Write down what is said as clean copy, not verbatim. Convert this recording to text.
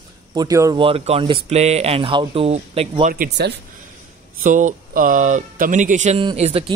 put your work on display and how to like work itself. So communication is the key.